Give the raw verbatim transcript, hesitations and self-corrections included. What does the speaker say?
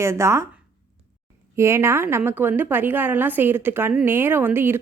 தான். ஏன்னா நமக்கு வந்து பரிகாரம்லாம் செய்கிறதுக்கான நேரம் வந்து.